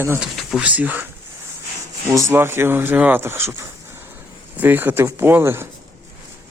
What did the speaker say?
Ну, тобто по всіх вузлах і агрегатах, щоб виїхати в поле.